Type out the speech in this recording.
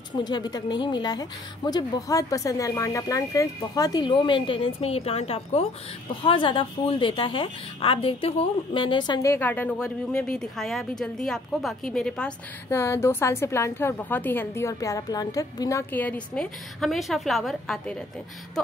मुझे अभी तक नहीं मिला है। मुझे बहुत पसंद है allamanda plant friends. बहुत ही लो मेंटेनेंस में ये प्लांट आपको बहुत ज़्यादा फूल देता है। आप देखते हो, मैंने Sunday garden overview में भी दिखाया अभी जल्दी आपको। बाकी मेरे पास 2 साल से प्लांट है और बहुत ही हेल्दी और प्यारा प्लांट है। बिना केयर इसमें हमेशा फ्लावर आते रहते हैं। तो